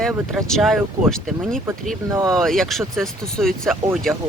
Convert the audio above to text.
Витрачаю кошти. Мені потрібно, якщо це стосується одягу.